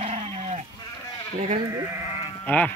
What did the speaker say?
ఎక్కడ?